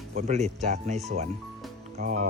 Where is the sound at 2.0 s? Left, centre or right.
Right.